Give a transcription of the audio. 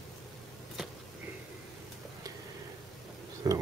So